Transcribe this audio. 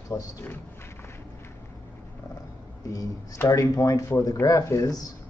plus 3. The starting point for the graph is